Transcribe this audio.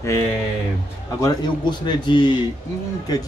Agora eu gostaria de